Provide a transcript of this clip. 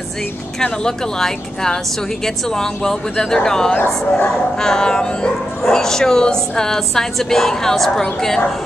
They kind of look alike, so he gets along well with other dogs. He shows signs of being housebroken.